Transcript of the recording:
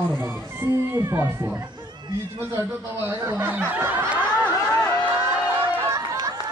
Romantic, सिर्फ और सिर्फ। बीच में से हटो तब आएगा।